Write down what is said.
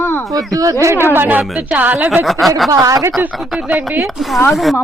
వద్దు వద్దండి, మన అత్త చాలా బెస్ట్, బాగా చూసుకుంటుందండి. కాదు.